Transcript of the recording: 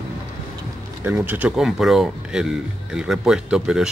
El muchacho compró el repuesto, pero